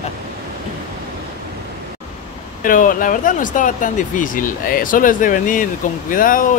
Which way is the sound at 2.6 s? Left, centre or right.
Left.